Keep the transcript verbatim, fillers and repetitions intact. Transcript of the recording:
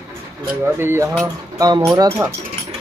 देखो अभी यहाँ काम हो रहा था।